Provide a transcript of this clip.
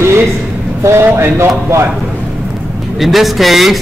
Is 4 and not 1. In this case,